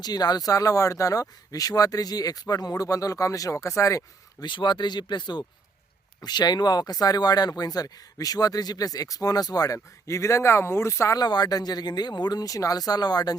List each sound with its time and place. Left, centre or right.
0.0 s speech: left
4.4 s speech: left
11.1 s speech: left